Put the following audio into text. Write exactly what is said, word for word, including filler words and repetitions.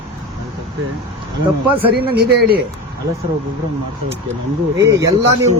ಅದು ತಪ್ಪೇ. ತಪ್ಪ ಸರಿನಾ ನೀವೇ ಹೇಳಿ. ಅಲ್ಲ ಸರ್, ಒಬ್ಬೊಬ್ರು ಹಂಗೆ ಮಾಡ್ತಾರೆ, ನಮಗೂ. ಏ, ಎಲ್ಲ ನೀವು.